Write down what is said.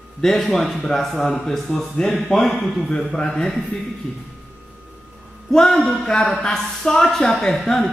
Deixa o antebraço lá no pescoço dele, põe o cotovelo para dentro e fica aqui. Quando o cara tá só te apertando,